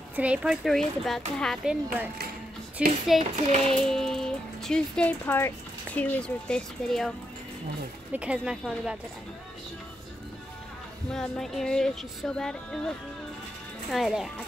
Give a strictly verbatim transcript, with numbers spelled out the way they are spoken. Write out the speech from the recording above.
Today part three is about to happen, but Tuesday today, Tuesday part two is with this video because my phone's about to die. Oh my god, my ear itches so bad. Alright, there.